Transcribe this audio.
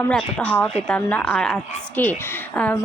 আমরা এতটা হাওয়া পেতাম না। আর আজকে।